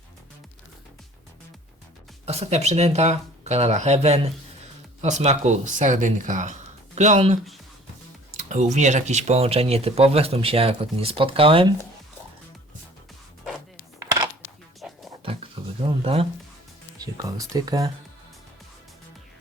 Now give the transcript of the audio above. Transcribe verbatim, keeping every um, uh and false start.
Ostatnia przynęta Canada Heaven o smaku sardynka klon. Również jakieś połączenie typowe, z którym się akurat nie spotkałem. Tak to wygląda. Kolorystykę.